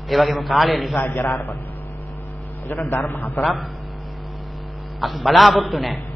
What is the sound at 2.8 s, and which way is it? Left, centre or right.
Speech, left.